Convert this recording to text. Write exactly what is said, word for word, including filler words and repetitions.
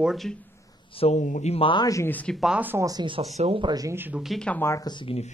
São imagens que passam a sensação pra gente do que que a marca significa.